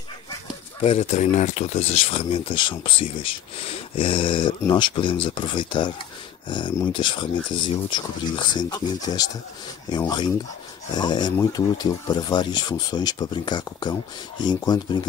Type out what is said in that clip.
Para treinar, todas as ferramentas são possíveis. Nós podemos aproveitar muitas ferramentas. Eu descobri recentemente esta, é um ringue, é muito útil para várias funções, para brincar com o cão, e enquanto brinca